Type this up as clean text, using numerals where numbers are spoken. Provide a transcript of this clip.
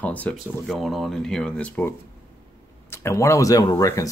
Concepts that were going on in here in this book. And what I was able to reconcile.